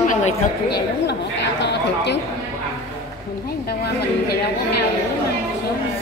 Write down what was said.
Mà người thật vậy đúng là họ cao to thiệt chứ. Mình thấy người ta qua mình thì đâu có cao dữ lắm.